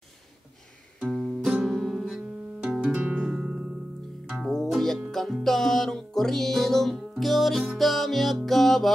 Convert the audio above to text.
Voy a cantar un corrido que ahorita me acaba.